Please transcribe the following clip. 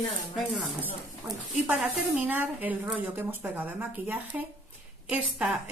No hay nada más. Bueno, y para terminar el rollo que hemos pegado de maquillaje, esta